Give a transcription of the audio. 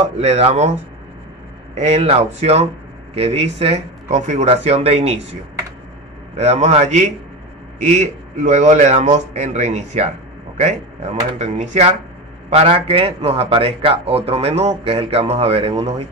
Le damos en la opción que dice configuración de inicio. Le damos allí y luego le damos en reiniciar, ¿ok? Le damos en reiniciar para que nos aparezca otro menú, que es el que vamos a ver en unos instantes.